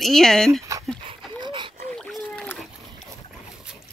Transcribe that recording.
In.